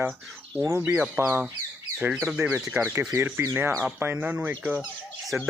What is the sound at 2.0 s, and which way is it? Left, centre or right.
Speech, right.